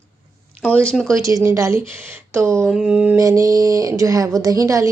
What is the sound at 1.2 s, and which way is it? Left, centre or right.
Speech, right.